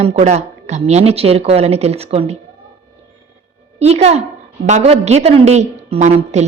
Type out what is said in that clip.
కూడా గమ్యాన్ని చేరుకోవాలని తెలుసుకోండి. ఇక భగవద్గీత నుండి మనం